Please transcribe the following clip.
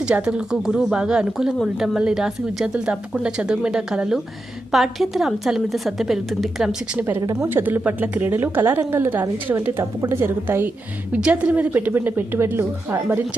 జాతకులకు గురువు బాగా అనుకూలంగా ఉండటం వల్ల ఈ రాశి విద్యార్థులు తప్పకుండా చదువు మీద కలలు, పాఠ్యేతర అంశాల మీద శ్రద్ధ పెరుగుతుంది. క్రమశిక్షణ పెరగడము, చదువుల పట్ల క్రీడలు, కళారంగాల్లో రాణించడం వంటి తప్పకుండా జరుగుతాయి. విద్యార్థుల మీద పెట్టుబడిన పెట్టుబడులు మరింత.